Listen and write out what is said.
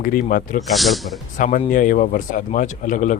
કામગીરી માત્ર કાગળ પર. સામાન્ય એવા વરસાદમાં જ અલગ અલગ.